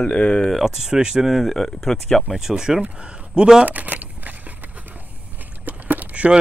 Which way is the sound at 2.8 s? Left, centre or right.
Right.